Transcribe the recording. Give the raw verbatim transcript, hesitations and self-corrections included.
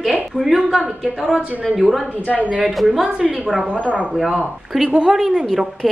볼륨감 있게 떨어지는 이런 디자인을 dolman sleeve라고 하더라고요. 그리고 허리는 이렇게.